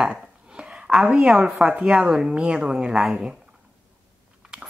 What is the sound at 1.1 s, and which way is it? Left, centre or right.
Speech, centre.